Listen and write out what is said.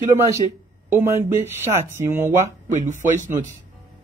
Kí ló máa ń ṣe? Ó máa ń gbé chat wọn wá pẹ̀lú voice note.